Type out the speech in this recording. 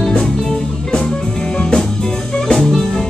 (no speech)